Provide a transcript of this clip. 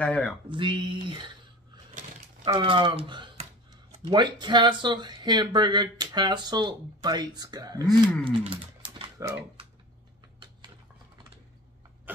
Yeah. The White Castle Hamburger Castle Bites, guys. So.